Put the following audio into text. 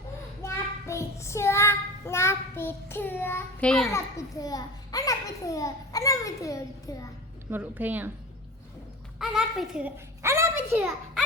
นับปิดเชือนับปิดเทือ เพลงหยัง นับปิดเทือนับปิดเทือนับปิดเทือเทือ บ่รู้เพลงหยัง นับปิดเทือนับปิดเทือ